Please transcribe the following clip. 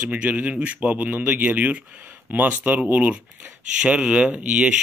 Mücerredin 3 babından da geliyor. Mastar olur. Şerre.